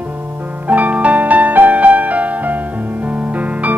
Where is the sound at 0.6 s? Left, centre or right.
Right.